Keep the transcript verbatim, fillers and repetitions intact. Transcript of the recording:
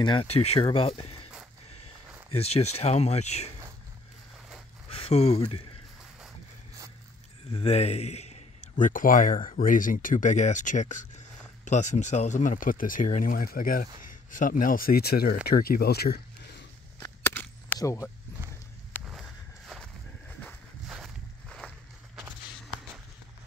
Not too sure about is just how much food they require raising two big ass chicks plus themselves. I'm gonna put this here anyway. If I got something else eats it or a turkey vulture. So what?